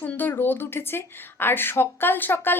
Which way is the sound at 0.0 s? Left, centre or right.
Left.